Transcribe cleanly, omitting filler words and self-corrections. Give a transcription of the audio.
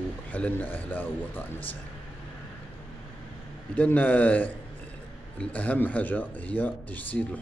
حللنا أهلها ووطأنا سهلا. إذن الأهم حاجة هي تجسيد.